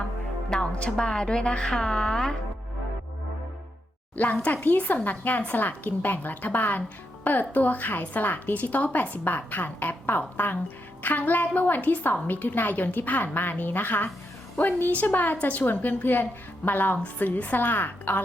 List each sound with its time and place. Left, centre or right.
0.5 s music: centre
0.9 s speech: centre
4.1 s a woman's voice: left